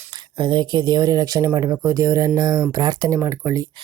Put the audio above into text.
ಅದಕ್ಕೆ ದೇವರೇ ರಕ್ಷಣೆ ಮಾಡಬೇಕು, ದೇವರನ್ನು ಪ್ರಾರ್ಥನೆ ಮಾಡಿಕೊಳ್ಳಿ.